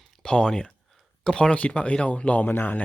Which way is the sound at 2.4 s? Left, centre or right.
Left.